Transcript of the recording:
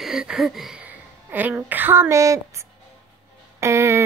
And comment. And.